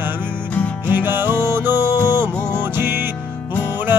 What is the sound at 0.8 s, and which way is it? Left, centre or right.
Music, right.